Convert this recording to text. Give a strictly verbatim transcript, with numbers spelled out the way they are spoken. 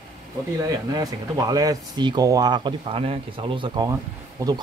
嗰啲咧人咧成日都話咧試過啊，嗰啲板咧，其實我老實講啊，我都。